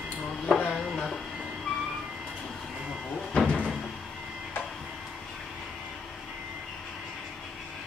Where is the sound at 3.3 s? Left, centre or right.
Centre.